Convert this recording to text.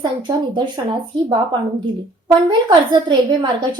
पोलिसांच्या निदर्शनास ही बाब आणून दिली. पनवेल कर्जत रेल्वे मार्गाच्या.